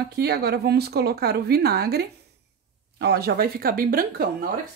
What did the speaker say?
Aqui agora vamos colocar o vinagre. Ó, já vai ficar bem brancão. Na hora que